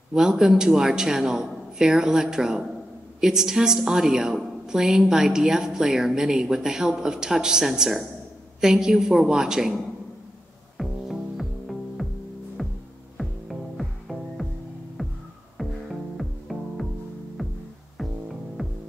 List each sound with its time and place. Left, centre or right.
0.1 s a woman's voice: centre
10.8 s music: centre
12.6 s hum: centre
13.2 s music: centre
15.0 s throbbing: centre
15.5 s music: centre